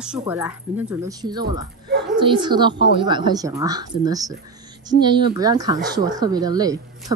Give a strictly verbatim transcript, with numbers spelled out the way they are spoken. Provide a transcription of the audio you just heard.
树回来，明天准备去肉了。这一车都要花我一百块钱啊，真的是。今年因为不让砍树，特别的累，特。